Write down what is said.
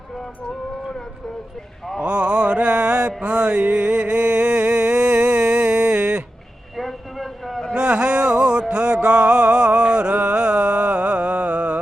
اور بھئی رہیو ٹھگار۔